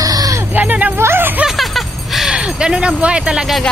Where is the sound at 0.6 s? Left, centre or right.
Right.